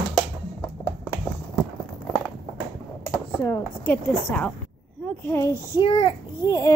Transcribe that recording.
So let's get this out. Okay, here he